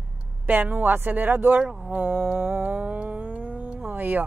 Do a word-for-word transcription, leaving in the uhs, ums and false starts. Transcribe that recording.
Pé no acelerador. Aí, ó.